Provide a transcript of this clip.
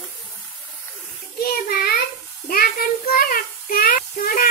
इसके बाद ढक्कन को रखकर थोड़ा।